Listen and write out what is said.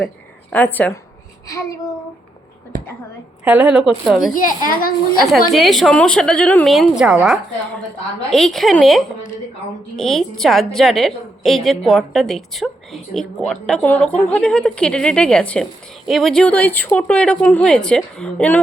আচ্ছা। হ্যালো করতে হবে। হ্যালো হ্যালো করতে হবে। দিয়ে এক আঙুলে। আচ্ছা, যে সমস্যাটার জন্য মেন যাওয়া, এইখানে এই চার্জারের এই যে কর্ডটা দেখছো, এই কর্ডটা কোনো রকমভাবে হয়তো কেটে টেটে গেছে। এবার যেহেতু এই ছোটো এরকম হয়েছে, ওই জন্য।